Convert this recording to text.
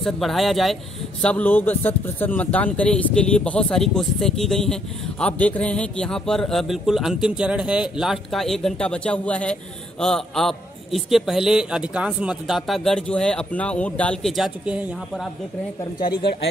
बढ़ाया जाए, सब लोग 100% मतदान करें, इसके लिए बहुत सारी कोशिशें की गई हैं। आप देख रहे हैं कि यहाँ पर बिल्कुल अंतिम चरण है, लास्ट का 1 घंटा बचा हुआ है। आप इसके पहले अधिकांश मतदातागण जो है अपना वोट डाल के जा चुके हैं। यहाँ पर आप देख रहे हैं कर्मचारीगण।